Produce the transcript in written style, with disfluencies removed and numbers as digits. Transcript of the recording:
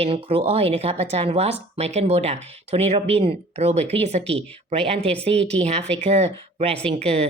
เป็นครูอ้อยนะครับ อาจารย์วัส ไมเคิลโบดัก โทนี่โรบิน โรเบิร์ตคิโยซากิ ไบรอันเทซี่ ทีฮาร์ฟเฟเกอร์แบรซิงเกอร์